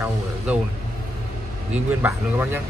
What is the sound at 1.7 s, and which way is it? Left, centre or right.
Speech, centre.